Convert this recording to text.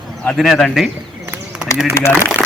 అధినేత అండి అంజిరెడ్డి గారు.